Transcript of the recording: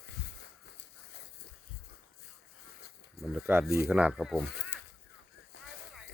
บรรยากาศดีขนาดครับผม